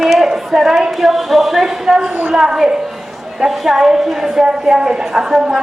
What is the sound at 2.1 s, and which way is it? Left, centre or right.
Speech, right.